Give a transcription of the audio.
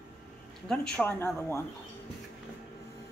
I'm going to try another one.